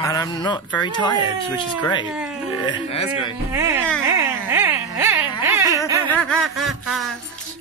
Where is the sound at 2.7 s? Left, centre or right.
Centre.